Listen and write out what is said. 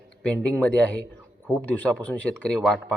पेंडिंगमध्ये आहे. खूप दिवसापासून शेतकरी वाट पाहत.